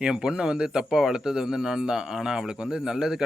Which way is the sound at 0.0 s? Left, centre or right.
Right.